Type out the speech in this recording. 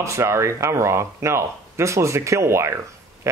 I'm sorry, I'm wrong. No, this was the kill wire.